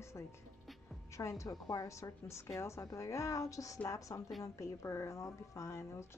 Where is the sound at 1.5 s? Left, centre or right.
Left.